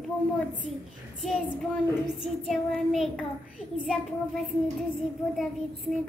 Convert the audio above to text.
Pomocy, Cię z błędu życia mego i zaprowadź mnie do żywota wiecznego.